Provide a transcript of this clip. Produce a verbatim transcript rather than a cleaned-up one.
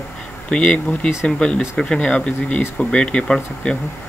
तो ये एक बहुत ही सिंपल डिस्क्रिप्शन है, आप इजीली इसको बैठ के पढ़ सकते हो।